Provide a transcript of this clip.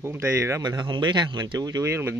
Của công ty gì đó mình không biết ha, mình chủ yếu là mình.